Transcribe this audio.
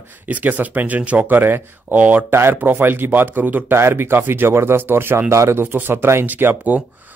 इसके suspension shocker है। और टायर प्रोफाइल की बात करूं तो टायर भी काफी जबरदस्त और शानदार है दोस्तों। 17 इंच के आपको।